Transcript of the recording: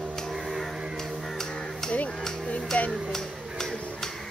They didn't get anything. Just.